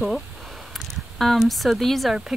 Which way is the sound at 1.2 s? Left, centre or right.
Centre.